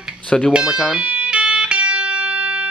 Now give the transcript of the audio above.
So do one more time.